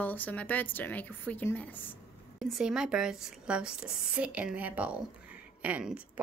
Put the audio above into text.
So my birds don't make a freaking mess. You can see my birds loves to sit in their bowl and